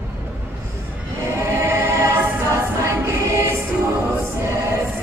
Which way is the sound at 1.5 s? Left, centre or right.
Right.